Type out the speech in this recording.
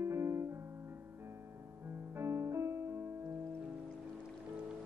(no speech)